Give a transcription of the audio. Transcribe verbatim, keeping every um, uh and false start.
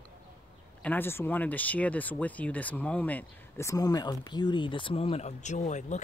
And I just wanted to share this with you, this moment, this moment of beauty, this moment of joy. Look.